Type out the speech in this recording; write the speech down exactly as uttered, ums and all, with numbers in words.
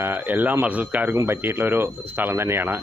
എല്ലാ മതക്കാർക്കും പറ്റിയിട്ടുള്ളൊരു സ്ഥലം തന്നെയാണ്.